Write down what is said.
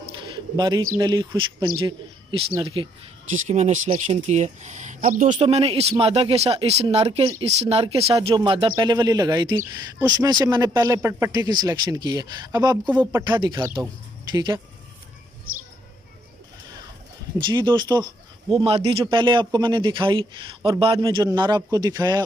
बारीक नली, खुश्क पंजे इस नर के, जिसकी मैंने सिलेक्शन की है। अब दोस्तों मैंने इस मादा के साथ, इस नर के साथ जो मादा पहले वाली लगाई थी उसमें से मैंने पहले पट्ठे की सिलेक्शन की है। अब आपको वो पट्ठा दिखाता हूँ, ठीक है जी दोस्तों। वो मादी जो पहले आपको मैंने दिखाई और बाद में जो नर आपको दिखाया।